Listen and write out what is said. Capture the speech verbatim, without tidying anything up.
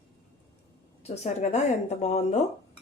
చూసారు కదా ఎంత బాగుందో.